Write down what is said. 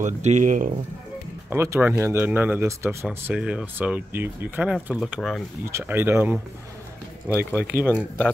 Deal. I looked around here and there, none of this stuff's on sale. So you kind of have to look around each item. Like even that.